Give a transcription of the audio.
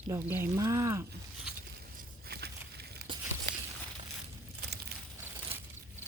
ดอกใหญ่มาก